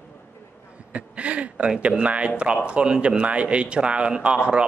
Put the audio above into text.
ចំណាយទ្រព្យធនចំណាយអីច្រើនអស់រាប់។